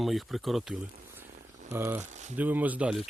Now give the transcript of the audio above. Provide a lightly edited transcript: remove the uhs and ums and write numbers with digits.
Ми їх прикоротили. Дивимось далі.